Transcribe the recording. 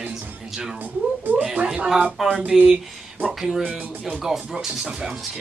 In general. And hip hop, R&B, rock and roll, you know, Garth Brooks and stuff like that. I'm just kidding.